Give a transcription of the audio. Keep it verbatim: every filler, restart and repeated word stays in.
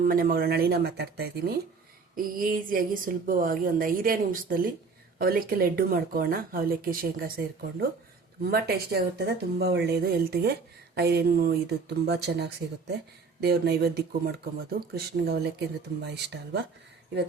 ಮನೆ ಮಗಳು ನಳಿನ ಮಾತಾಡ್ತಾ ಇದ್ದೀನಿ. ಈಸಿಯಾಗಿ ಸುಲಭವಾಗಿ ಒಂದು ಐದೇ ನಿಮಿಷದಲ್ಲಿ ಅವಲಕ್ಕಿ ಲಡ್ಡು ಮಾಡ್ಕೊಳ್ಳೋಣ. ಅವಲಕ್ಕಿ ಶೇಂಗಾ ಸೇರಿಕೊಂಡು ತುಂಬ ಟೇಸ್ಟಿಯಾಗಿರ್ತದೆ, ತುಂಬ ಒಳ್ಳೆಯದು ಹೆಲ್ತ್ಗೆ. ಐರನ್ನು ಇದು ತುಂಬ ಚೆನ್ನಾಗಿ ಸಿಗುತ್ತೆ. ದೇವ್ರ ನೈವೇದ್ಯಕ್ಕೂ ಮಾಡ್ಕೊಬೋದು. ಕೃಷ್ಣಗೆ ಅವಲಕ್ಕಿ ಅಂದರೆ ತುಂಬ ಇಷ್ಟ ಅಲ್ವಾ? ಇವತ್ತು.